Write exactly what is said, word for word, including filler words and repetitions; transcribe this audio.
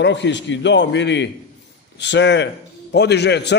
Parohijski dom ili se podiže crkva.